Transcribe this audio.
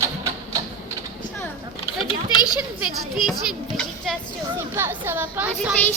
Vegetation, vegetation, végétation. C'est pas, ça va pas. Vegetation.